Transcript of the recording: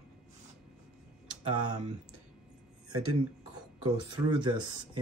I didn't go through this